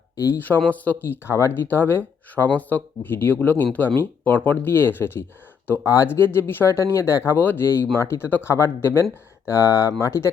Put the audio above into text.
এই সমস্ত কী খাবার দিতে হবে, সমস্ত ভিডিওগুলো কিন্তু আমি পরপর দিয়ে এসেছি। তো আজকের যে বিষয়টা নিয়ে দেখাবো, যে এই মাটিতে তো খাবার দেবেন, মাটিতে।